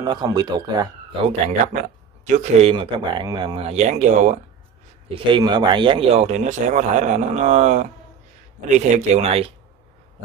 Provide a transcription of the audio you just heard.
Nó không bị tuột ra chỗ càng gấp đó. Trước khi mà các bạn mà dán vô á, thì khi mà các bạn dán vô thì nó sẽ có thể là nó đi theo chiều này.